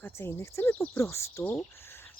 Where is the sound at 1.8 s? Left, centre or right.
Left.